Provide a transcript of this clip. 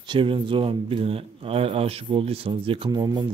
Çevrenizde olan birine eğer aşık olduysanız yakın olmanız